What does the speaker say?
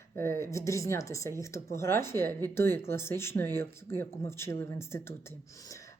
Відрізнятися їх топографія від тої класичної, яку ми вчили в інституті.